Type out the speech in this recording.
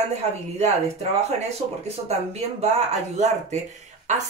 Grandes habilidades. Trabaja en eso porque eso también va a ayudarte a